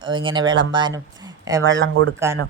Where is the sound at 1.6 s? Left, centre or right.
Right.